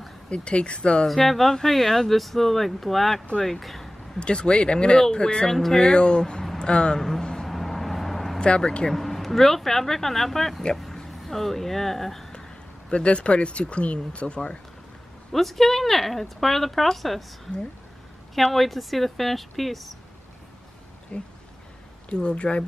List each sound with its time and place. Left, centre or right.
0.3 s speech: left
1.0 s speech: centre
4.2 s speech: left
5.1 s speech: left
5.8 s speech: left
7.0 s a sound: centre
7.4 s vehicle: centre
8.4 s speech: left
9.0 s speech: centre
12.9 s speech: left
15.3 s speech: centre
18.3 s speech: centre
21.1 s speech: left